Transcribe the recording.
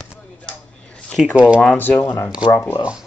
Kiko Alonso, and a Garoppolo.